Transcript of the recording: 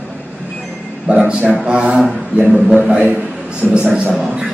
Barang siapa yang berbuat baik sebesar zarah.